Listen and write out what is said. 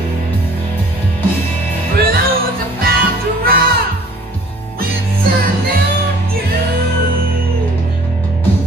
For those about to rock, we salute you.